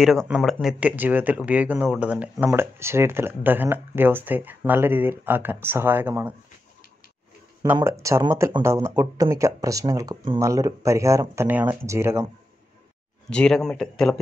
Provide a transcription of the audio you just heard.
ജീരകം നമ്മുടെ നിത്യ ജീവിതത്തിൽ ഉപയോഗിക്കുന്നത് കൊണ്ട് തന്നെ നമ്മുടെ ശരീരത്തിലെ ദഹന വ്യവസ്ഥയെ നല്ല രീതിയിൽ ആക്കാൻ സഹായകമാണ്. നമ്മുടെ ചർമ്മത്തിൽ ഉണ്ടാകുന്ന ഒട്ടുമിക്ക പ്രശ്നങ്ങൾക്കും നല്ലൊരു പരിഹാരം തന്നെയാണ് ജീരകം. ജീരകമിട്ട് തിളപ്പിച്ച.